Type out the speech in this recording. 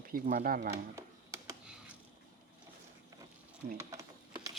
พลิกมาด้านหลังครับ นี่